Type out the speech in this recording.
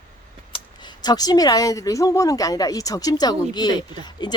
적심이 라인들을 흉보는 게 아니라 이 적심 자국이 이쁘다, 이쁘다. 이제.